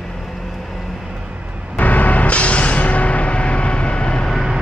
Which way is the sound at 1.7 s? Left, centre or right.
Left.